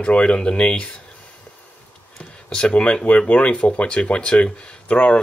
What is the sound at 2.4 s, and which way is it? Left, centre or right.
Speech, left.